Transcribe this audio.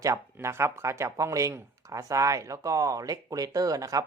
จับนะครับ ขาจับห้องเล็ง ขาซ้าย แล้วก็ regulator นะครับ